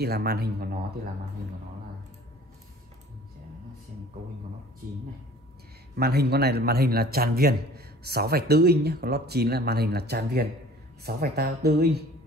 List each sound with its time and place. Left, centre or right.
0.0 s a man's voice: right
5.9 s a man's voice: right